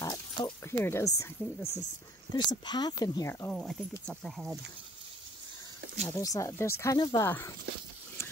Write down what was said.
Oh, here it is. I think this is, there's a path in here. Oh, I think it's up ahead. Yeah, there's kind of a